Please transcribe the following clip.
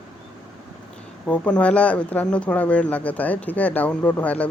Open व्हायला मित्रांनो थोडा वेळ लागत आहे, ठीक आहे. डाउनलोड व्हायला.